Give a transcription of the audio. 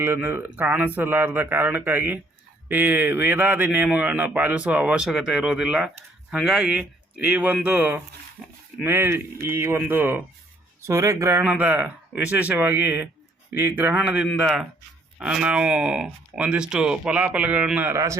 ಕಾಣಿಸಲಾರದ ಕಾರಣಕ್ಕಾಗಿ ಈ ವೇದಾದಿ ನಿಯಮಗಳನ್ನು ಪಾಲಿಸುವ ಅವಶ್ಯಕತೆ ಇರುವುದಿಲ್ಲ. ಹಾಗಾಗಿ ಈ ಒಂದು ಸೂರ್ಯಗ್ರಹಣದ ವಿಶೇಷವಾಗಿ ಈ ಗ್ರಹಣದಿಂದ ನಾವು ಒಂದಿಷ್ಟು ಫಲಾಫಲಗಳನ್ನು ರಾಶಿ.